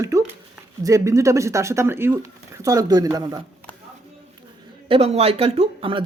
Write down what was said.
Two যে বিন্দুটা বেশি তার সাথে আমরা ইউ চলক ধরে নিলাম আমরা, এবং Y equal to আমরা।